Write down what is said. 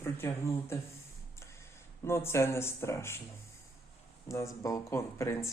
Протягнути. Ну, це не страшно. У нас балкон, в принципі.